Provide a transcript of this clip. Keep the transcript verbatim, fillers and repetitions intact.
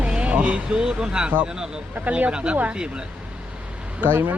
ที่ชูต้นทาง ครับ แล้วก็เลี้ยวขวา ไกลไหม